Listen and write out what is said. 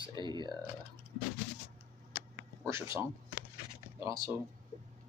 A worship song, but also.